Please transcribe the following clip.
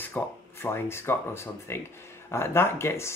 Scott, Flying Scot or something. That gets